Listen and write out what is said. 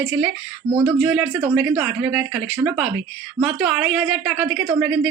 ছিলে মোদক জুয়েলার্সে তোমরা কিন্তু 18 ক্যারেট কালেকশনও পাবে। মাত্র 2500 টাকা থেকে তোমরা কিন্তু।